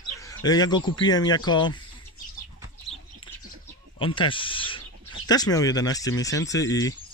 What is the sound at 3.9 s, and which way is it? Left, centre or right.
Speech, centre.